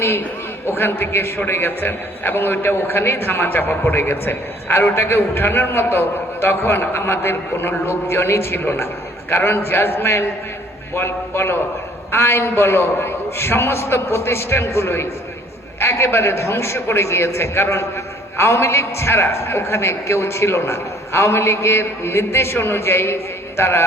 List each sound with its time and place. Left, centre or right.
0.0 s a man's voice: left